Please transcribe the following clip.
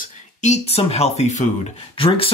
Eat some healthy food. Drink some